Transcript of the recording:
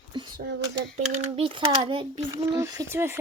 Sonra burada benim bir tane, biz bunu Fethi ve